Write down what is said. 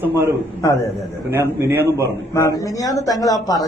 വെക്കും. അതെ അതെ അതെ. ഞാൻ മിനിയാന്നും പറഞ്ഞു. മിനിയാന്ന് തങ്ങൾ ആ.